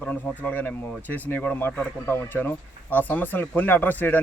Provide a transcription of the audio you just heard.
2 సంవత్సరాలుగా నేను చేసినవి కూడా మాట్లాడుకుంటా వచ్చాను. ఆ సమస్యలు కొన్ని అడ్రస్ చేయడానికి.